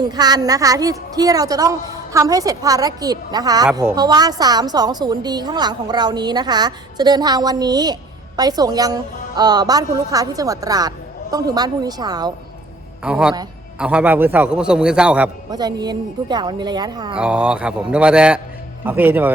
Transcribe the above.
คันนะคะที่เราจะต้องทำให้เสร็จภารกิจนะคะ ครับผม เพราะว่า 320D ข้างหลังของเรานี้นะคะ จะเดินทางวันนี้ไปส่งยังบ้านคุณลูกค้าที่จังหวัดตราดต้องถึงบ้านพรุ่งนี้เช้า เอาฮอต ไหม เอาฮอตมามือเศร้าก็มาส่งมือเศร้าครับ ว่าใจเย็นทุกอย่างมันมีระยะทาง อ๋อครับผมนึกว่าแต่โอเคจะมา